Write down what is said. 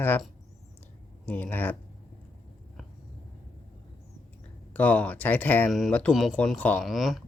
นะครับ นี่นะครับ ก็ใช้แทนวัตถุมงคลของ